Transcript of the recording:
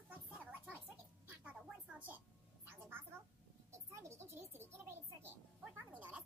Complex set of electronic circuits packed onto one small chip. Sounds impossible? It's time to be introduced to the integrated circuit, or commonly known as